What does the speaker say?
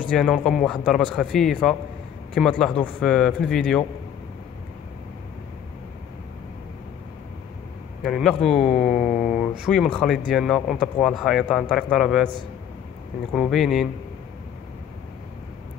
ديالنا ونقوم بواحد الضربات خفيفة كما تلاحظوا في الفيديو. يعني ناخذ شوية من الخليط ديالنا ونطبقوه على الحائط عن طريق ضربات يعني يكونوا باينين.